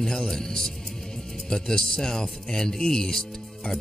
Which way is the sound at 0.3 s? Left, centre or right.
Centre.